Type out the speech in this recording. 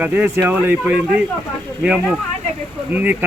అదే సేవలు అయిపోయింది. మేము ఇన్ని.